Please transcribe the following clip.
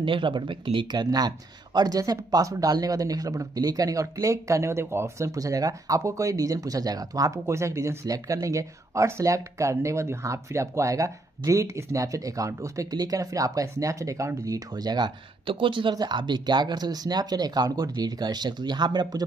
Next button पर click करना है और जैसे पासवर्ड डालने के बाद नेक्स्ट बटन पर क्लिक करेंगे और क्लिक करने के बाद एक ऑप्शन पूछा जाएगा, आपको कोई रीजन पूछा जाएगा, तो वहाँ आपको कोई सा एक रीजन सेलेक्ट कर लेंगे और सेलेक्ट करने के बाद यहाँ फिर आपको आएगा delete Snapchat account, उस पर क्लिक करना, फिर आपका Snapchat account delete हो जाएगा। तो कुछ इस तरह से आप भी क्या कर सकते हो, स्नैपचैट अकाउंट को डिलीट कर सकते हो। यहाँ मेरा जो।